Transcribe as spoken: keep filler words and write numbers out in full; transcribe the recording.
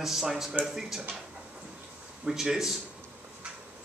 Sine squared theta, which is